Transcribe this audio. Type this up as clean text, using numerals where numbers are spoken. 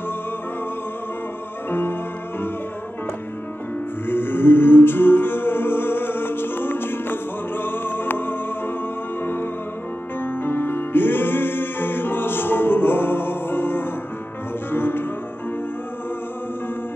Vetsovetso tsy tafandra ny masoandro nahazatra.